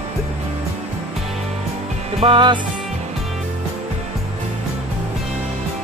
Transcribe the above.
出ます。